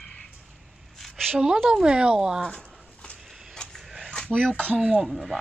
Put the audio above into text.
什么都没有啊！我又坑我们了吧？